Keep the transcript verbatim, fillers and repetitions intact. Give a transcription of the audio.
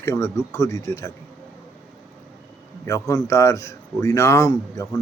আমরা দুঃখ দিতে থাকি, যখন তার পরিণাম যখন।